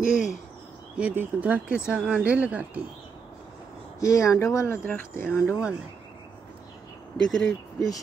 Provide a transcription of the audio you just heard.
ये देखो, दरख्त के साथ अंडे लगाती है। ये अंडों वाला दरख्त है, अंडों वाला है। डेकोरेशन।